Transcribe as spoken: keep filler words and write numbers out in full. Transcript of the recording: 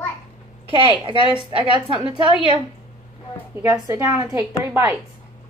Okay, I got I got something to tell you. What? You gotta sit down and take three bites.